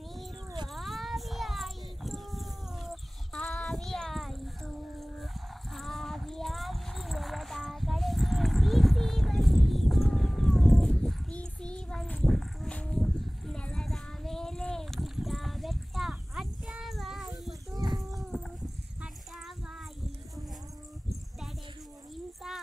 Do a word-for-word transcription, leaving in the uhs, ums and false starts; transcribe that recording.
ನೀರು ಆವಿಯಾಯಿತು, ಆವಿಯಾಯಿತು, ಆವಿಯಾಗಿ ನೆಲದ ಕಡೆಗೆ ಬೀಸಿ ಬಂದಿತು, ಬೀಸಿ ಬಂದಿತು. ನೆಲದ ಮೇಲೆ ಬಿದ್ದ ಬೆಟ್ಟ ಅಡ್ಡವಾಯಿತು, ಅಡ್ಡವಾಯಿತು. ತಡೆದು ನಿಂತ.